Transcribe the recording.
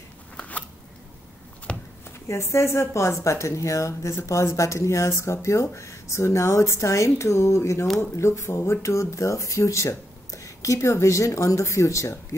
Yes, there's a pause button here. There's a pause button here, Scorpio. So now it's time to, you know, look forward to the future. Keep your vision on the future.